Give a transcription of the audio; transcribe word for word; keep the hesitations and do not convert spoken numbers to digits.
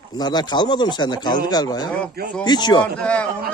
Bunlardan kalmadı mı sende? Kaldı galiba ya. Hiç yok. Vardı, onu.